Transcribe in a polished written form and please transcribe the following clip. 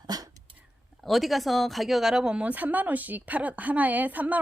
어디 가서 가격 알아보면 3만원씩 하나에 3만.